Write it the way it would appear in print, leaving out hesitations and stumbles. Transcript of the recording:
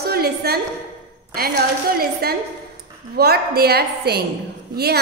Also listen what they are saying. ये।